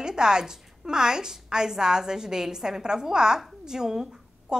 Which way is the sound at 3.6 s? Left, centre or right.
Centre.